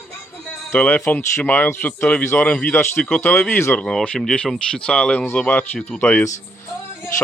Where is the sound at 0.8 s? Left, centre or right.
Centre.